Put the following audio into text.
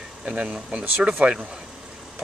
And then when the certified